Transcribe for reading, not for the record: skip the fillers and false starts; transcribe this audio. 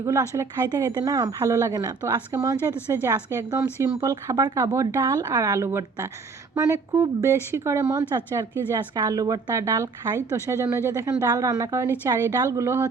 এগুলো আসলে খাইতে খাইতে না ভালো লাগে না। তো আজকে মন চাইতেছে যে আজকে একদম সিম্পল খাবার খাবো, ডাল আর আলু ভর্তা। মানে খুব বেশি করে মন চাচ্ছে আর কি যে আজকে আলু ভর্তা ডাল খাই। তো সেজন্য যে দেখেন ডাল রান্না করে নিচ্ছি। আর এই ডালগুলো।